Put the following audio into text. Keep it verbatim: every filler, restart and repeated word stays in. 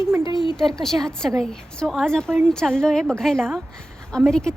मंडळी, तर कसे आहात सगळे? सो आज आपण चाललो आहे बघायला अमेरिकेत.